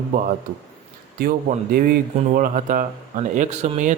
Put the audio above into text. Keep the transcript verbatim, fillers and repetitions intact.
હતું. તેઓ પણ દૈવી ગુણવાળા હતા અને એક સમયે.